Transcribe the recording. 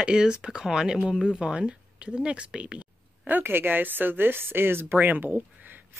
That is Pecan, and we'll move on to the next baby. Okay guys, so this is Bramble.